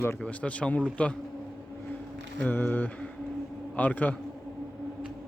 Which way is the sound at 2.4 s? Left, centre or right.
Left.